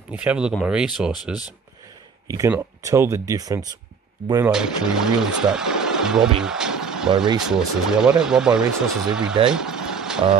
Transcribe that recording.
If you have a look at my resources, you can tell the difference when I actually really start robbing my resources. Now, I don't rob my resources every day.